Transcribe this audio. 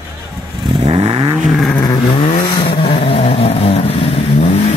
(no speech)